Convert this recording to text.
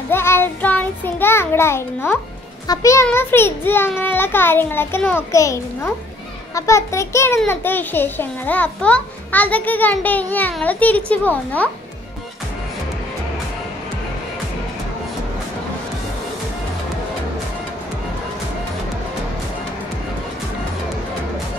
അത് ഇലക്ട്രോണിക്സിന്റെ അങ്ങടായിരുന്നു. അപ്പോൾ ഞങ്ങൾ ഫ്രിഡ്ജ് അങ്ങനെയുള്ള കാര്യങ്ങളൊക്കെ നോക്കുകയായിരുന്നു. അപ്പോൾ അത്രയ്ക്കാണ് ഇന്നത്തെ വിശേഷങ്ങൾ. അപ്പോൾ അതൊക്കെ കണ്ടു കഴിഞ്ഞ് ഞങ്ങൾ തിരിച്ചു പോന്നു.